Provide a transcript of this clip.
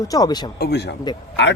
হচ্ছে অবিষম। অভিশাপ। দেখ। আর।